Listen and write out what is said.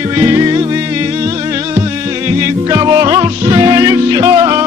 Cabo.